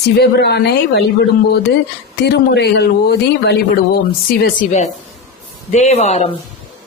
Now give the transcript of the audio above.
சிவபிரானை வழிபடும்போது திருமுறைகள் ஓதி வழிபடுவோம். சிவ சிவ. தேவாரம்.